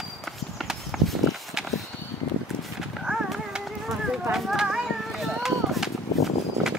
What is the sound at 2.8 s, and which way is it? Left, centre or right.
Horse, centre.